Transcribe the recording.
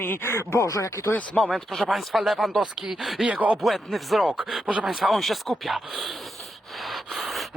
Boże, jaki to jest moment, proszę Państwa, Lewandowski i jego obłędny wzrok. Proszę Państwa, on się skupia.